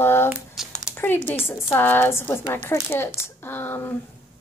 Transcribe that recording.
Pretty decent size with my Cricut.